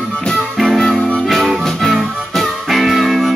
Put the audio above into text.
(no speech)